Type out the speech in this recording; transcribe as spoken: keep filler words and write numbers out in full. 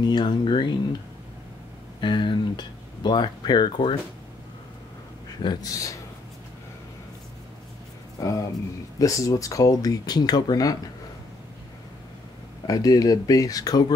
Neon green and black paracord. That's um, this is what's called the King Cobra knot. I did a base cobra.